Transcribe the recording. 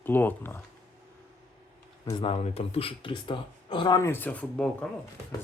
Плотна. Не знаю, вони там пишуть 300 грамів ця футболка. Ну, не